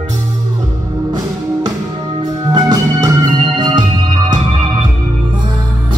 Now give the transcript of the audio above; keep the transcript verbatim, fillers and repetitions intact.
(no speech)